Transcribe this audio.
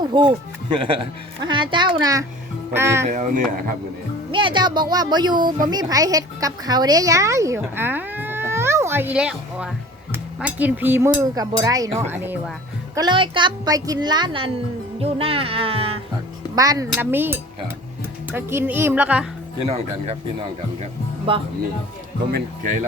ผู้มาหาเจ้านะ พอดีไปเอาเนื้อครับมื้อนี้ เมียเจ้าบอกว่าบ่อยู่บ่มีไผเฮ็ดกับเขาวเด้ยายอ้าวเอาอีแล้วว่ะมากินพีมือกับบ่ได้เนาะอันนี้ว่ะก็เลยกลับไปกินร้านอันอยู่หน้าบ้านลามี่ ครับ ก็กินอิ่มแล้วก็ พี่น้องกันครับพี่น้องกันครับ บ่ มีผมเป็นเคย